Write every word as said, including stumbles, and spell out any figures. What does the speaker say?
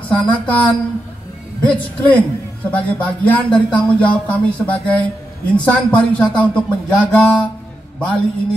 Melaksanakan beach clean sebagai bagian dari tanggung jawab kami sebagai insan pariwisata untuk menjaga Bali ini.